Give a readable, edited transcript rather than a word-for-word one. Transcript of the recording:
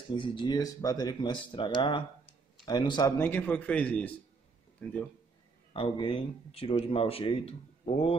15 dias, a bateria começa a estragar, aí não sabe nem quem foi que fez isso, entendeu? Alguém tirou de mau jeito ou